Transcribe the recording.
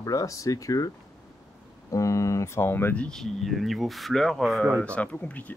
Là, c'est que enfin, on m'a dit qu'au niveau fleurs, c'est un peu compliqué.